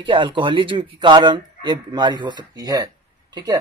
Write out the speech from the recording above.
ठीक है, अल्कोहलिज्म के कारण ये बीमारी हो सकती है, ठीक है।